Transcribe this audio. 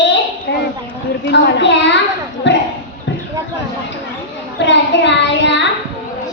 अवघ्या प्रद्राया.